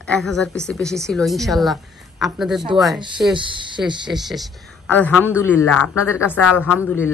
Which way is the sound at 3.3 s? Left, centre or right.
Centre.